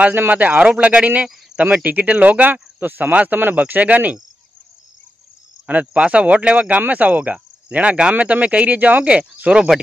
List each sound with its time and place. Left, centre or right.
0.1 s speech: right
5.7 s speech: right